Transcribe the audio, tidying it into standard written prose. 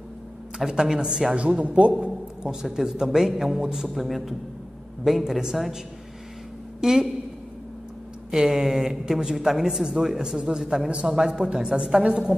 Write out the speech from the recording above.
A vitamina C ajuda um pouco, com certeza também, é um outro suplemento bem interessante. E em termos de vitamina, essas duas vitaminas são as mais importantes. As vitaminas do